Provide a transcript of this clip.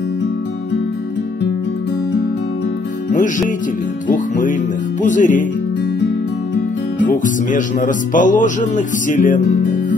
Мы жители двух мыльных пузырей, двух смежно расположенных вселенных.